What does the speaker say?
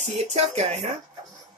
See, a tough guy, huh?